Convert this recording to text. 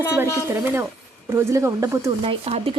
వారికి స్థిరమైన రోజులుగా ఉండబోతూ ఉన్నాయి. ఆర్థిక